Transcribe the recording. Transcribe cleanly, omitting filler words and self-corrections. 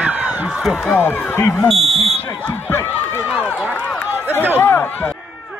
He stiff arms, he moves, he shakes, he bakes. Let's go.